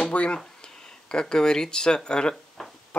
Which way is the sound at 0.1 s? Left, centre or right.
Left.